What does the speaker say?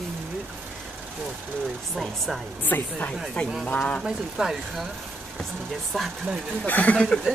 บอกเลยใสใส ใส่ใส่ใส่มาก ไม่ถึงใส่คะ ไสยศาสตร์ ทำไมถึงได้